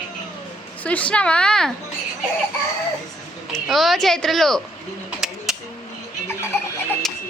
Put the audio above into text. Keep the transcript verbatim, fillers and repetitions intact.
చూసినావా? ఓ చైత్రలు.